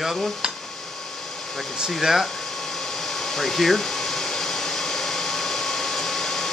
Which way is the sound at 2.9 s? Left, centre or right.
Centre.